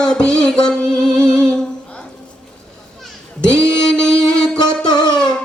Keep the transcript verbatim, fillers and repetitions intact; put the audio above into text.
নবীগণ। দিনই কত।